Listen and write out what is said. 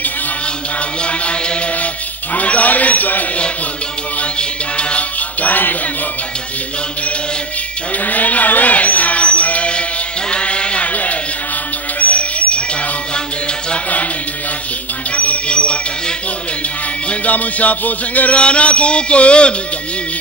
Mwenda mushapo sengerana kuko ni jamii.